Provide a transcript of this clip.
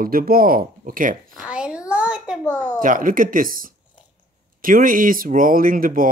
The ball. Okay. I roll the ball. 자, look at this. Gyuri is rolling the ball.